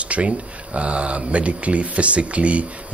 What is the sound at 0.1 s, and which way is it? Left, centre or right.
Speech, right.